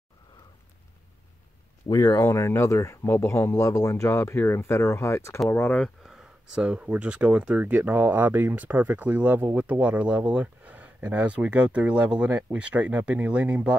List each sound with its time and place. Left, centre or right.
1.9 s speech: left
2.2 s speech: left
5.5 s speech: left
6.0 s speech: centre